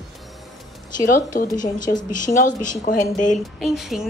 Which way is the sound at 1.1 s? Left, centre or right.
Left.